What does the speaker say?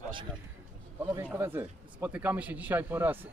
Panowie i koledzy, spotykamy się dzisiaj po raz